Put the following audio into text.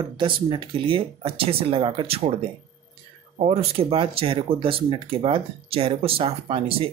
10 minute के लिए अच्छे से लगाकर छोड़ दें और उसके बाद चेहरे को 10 मिनट के बाद चेहरे को साफ पानी से।